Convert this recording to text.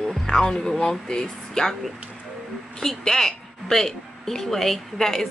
I don't even want this. Y'all can keep that. But anyway, that is